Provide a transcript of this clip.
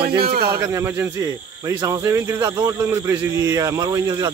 Emergency కావాలి కదా, emergency. మరి ఈ సంవత్సరం ఏమైంది తెలియదు, అర్థం అవట్లేదు. మరి ఎంఆర్ఓ ఏం చేస్తారు?